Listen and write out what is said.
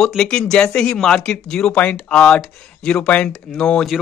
लेकिन जैसे ही मार्केट 0.8, 0.9,